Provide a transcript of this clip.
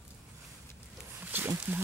Die Enten.